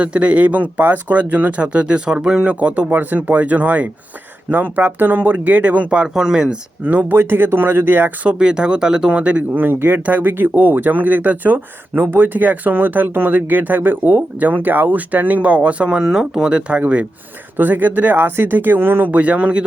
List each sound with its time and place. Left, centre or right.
0.0 s speech: right
6.1 s speech: centre
7.2 s speech: right
8.2 s speech: right
9.6 s speech: right
16.0 s speech: centre
17.6 s speech: right
19.1 s speech: right